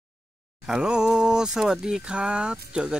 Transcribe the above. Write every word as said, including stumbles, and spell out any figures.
ฮัลโหล สวัสดีครับ เจอกัน